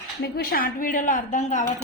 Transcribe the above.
మీకు షార్ట్ వీడియోలో అర్థం కావట్లేదు.